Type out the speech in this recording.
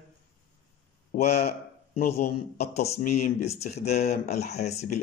ونظم التصميم باستخدام الحاسب.